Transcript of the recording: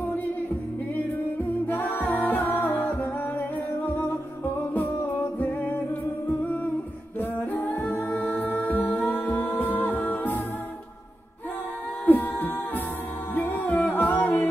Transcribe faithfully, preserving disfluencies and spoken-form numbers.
にいるんだろう、誰を思ってるんだろう。 You are